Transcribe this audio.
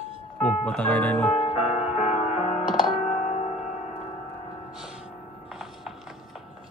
Ồ, bà ta ngay đây luôn.